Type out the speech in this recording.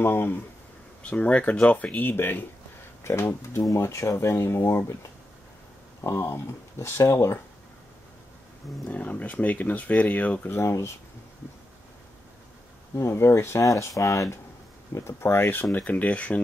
Some records off of eBay, which I don't do much of anymore, but the seller, and I'm just making this video because I was very satisfied with the price and the condition.